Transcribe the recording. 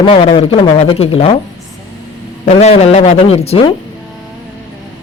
வர வரைக்கும் நம்ம வதக்கிக்கலாம். வெங்காயம் நல்லா வதங்கிருச்சு.